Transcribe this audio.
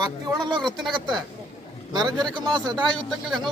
ഭക്തി വേണല്ലോ കൃത്തിനകത്ത് നിറഞ്ഞിരിക്കുന്ന സദായുദ്ധങ്ങൾ ഞങ്ങൾ.